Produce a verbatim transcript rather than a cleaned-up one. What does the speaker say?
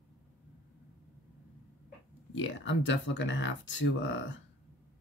Yeah, I'm definitely gonna have to, uh,